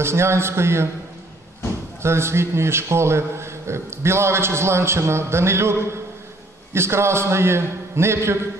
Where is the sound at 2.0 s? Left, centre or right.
Right.